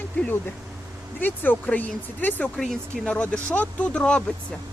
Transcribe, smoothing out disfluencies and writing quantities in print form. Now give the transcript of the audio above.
Люди, дивіться, українці, дивіться, українські народи, що тут робиться?